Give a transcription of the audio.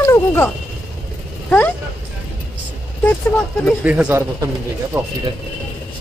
लोगों का है, तेरे से बात कर रही। 90,000 का महीने का प्रॉफिट है।